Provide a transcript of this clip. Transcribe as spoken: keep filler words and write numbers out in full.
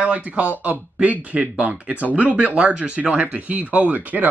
I like to call a big kid bunk. It's a little bit larger so you don't have to heave-ho the kiddo.